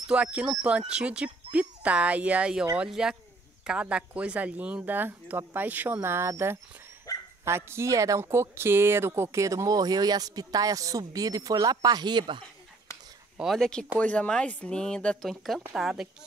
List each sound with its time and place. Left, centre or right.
0.1 s speech: centre
6.0 s speech: right
7.1 s dog: left
7.4 s speech: right
13.6 s speech: centre
15.2 s speech: centre